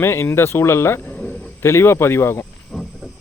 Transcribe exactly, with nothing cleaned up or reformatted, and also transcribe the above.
இந்த சூழலில் தெளிவாக பதிவாகும்.